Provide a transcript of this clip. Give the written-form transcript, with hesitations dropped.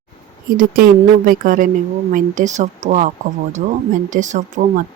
ಇದಕ್ಕೆ ಇನ್ನೂ ಬೇಕಾದ್ರೆ ನೀವು ಮೆಂತ್ಯ ಸೊಪ್ಪು ಹಾಕ್ಕೋಬೋದು. ಮೆಂತ್ಯ ಸೊಪ್ಪು ಮತ್ತು.